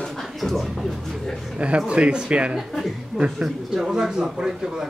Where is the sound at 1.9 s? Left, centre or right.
Right.